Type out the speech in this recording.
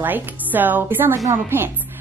Like, so they sound like normal pants.